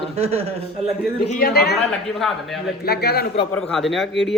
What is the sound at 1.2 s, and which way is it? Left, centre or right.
Speech, left.